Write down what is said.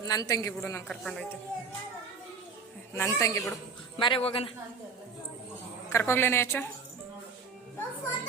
ನನ್ನ ತಂಗಿ ಬಿಡು, ನಾನು ಕರ್ಕೊಂಡು ಹೋಯ್ತೀನಿ. ನನ್ನ ತಂಗಿ ಬಿಡು, ಬಾರೆ ಹೋಗೋಣ. ಕರ್ಕೋಗ್ಲೇನೆ ಹೆಚ್ಚು.